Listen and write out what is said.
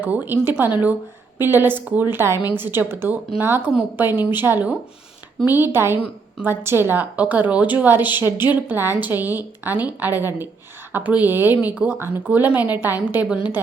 ఇంటి పనులు, పిల్లల స్కూల్ టైమింగ్స్ చెబుతూ నాకు 30 నిమిషాలు మీ టైం వచ్చేలా ఒక రోజువారీ షెడ్యూల్ ప్లాన్ చెయ్యి అని అడగండి. అప్పుడు ఏఐ మీకు అనుకూలమైన టైం టేబుల్ని.